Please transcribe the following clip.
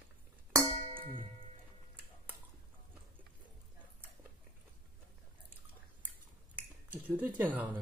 这绝对健康的。